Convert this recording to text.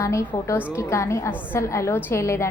కానీ ఫొటోస్కి కానీ అస్సలు అలో చేయలేదండి.